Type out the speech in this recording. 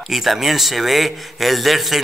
Y también se ve el.